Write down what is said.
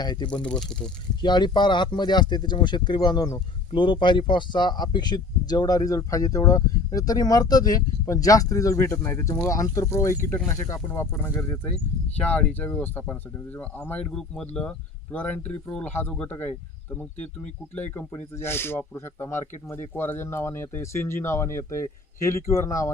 आहे ते बंदोबस्त होतो. ही आळी पार आतमध्ये असते, त्याच्यामुळे शेतकरी बांधवांनो क्लोरोपायरीफॉसचा अपेक्षित जेवढा रिझल्ट पाहिजे तेवढा म्हणजे तरी मरतं ते, पण जास्त रिझल्ट भेटत नाही. त्याच्यामुळं आंतरप्रवाही कीटकनाशक आपण वापरणं गरजेचं आहे ह्या आळीच्या व्यवस्थापनासाठी. त्याच्यामुळे अमाइड ग्रुपमधलं क्लोरॅन्ट्रीप्रोल हा जो घटक आहे, तर मग ते तुम्ही कुठल्याही कंपनीचं जे आहे ते वापरू शकता. मार्केटमध्ये कोराजन नावाने येतं आहे, सेंजी नावाने येतं आहे, हेलिक्युअर नावाने.